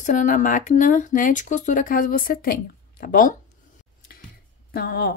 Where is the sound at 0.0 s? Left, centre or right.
Left.